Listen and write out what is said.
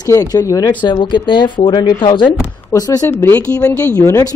के actual units हैं वो कितने हैं, 400,000। उसमें से ब्रेक इवन के यूनिट्स।